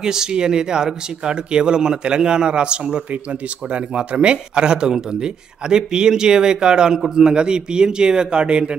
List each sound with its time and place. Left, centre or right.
0.0 s speech: centre
3.1 s speech: right